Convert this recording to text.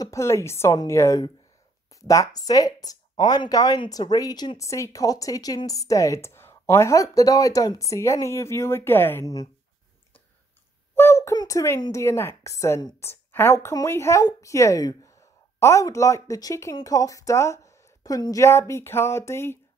the police on you. That's it. I'm going to Regency Cottage instead. I hope that I don't see any of you again. Welcome to Indian Accent. How can we help you? I would like the chicken kofta, Punjabi kadhi.